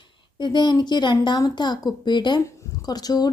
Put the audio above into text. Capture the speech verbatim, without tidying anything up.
ഇത് എനിക്ക് രണ്ടാമത്തെ ആ കുപ്പിയുടെ കുറച്ചുകൂടി.